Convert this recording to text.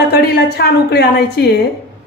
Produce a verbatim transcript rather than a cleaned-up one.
कढीला छान उकळी आणायची आहे.